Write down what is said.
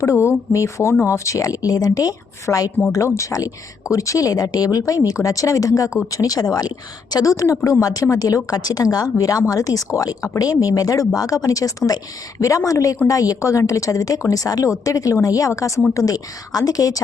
ఇప్పుడు మీ ఫోన్ను ఆఫ్ చేయాలి, లేదంటే ఫ్లైట్ మోడ్లో ఉంచాలి. కుర్చీ లేదా టేబుల్పై మీకు నచ్చిన విధంగా కూర్చొని చదవాలి. చదువుతున్నప్పుడు మధ్య మధ్యలో ఖచ్చితంగా విరామాలు తీసుకోవాలి. అప్పుడే మీ మెదడు బాగా పనిచేస్తుంది. విరామాలు లేకుండా ఎక్కువ గంటలు చదివితే కొన్నిసార్లు ఒత్తిడికి లోనయ్యే అవకాశం ఉంటుంది. అందుకే.